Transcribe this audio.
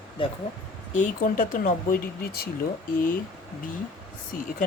দেখো, এই কোণটা তো 90 ডিগ্রি ছিল, ABC এখানে।